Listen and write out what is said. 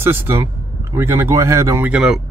System. We're gonna go ahead and we're gonna